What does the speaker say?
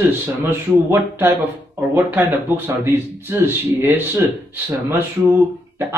是什么书？ What type of or what kind of books are these? 这些是什么书？ The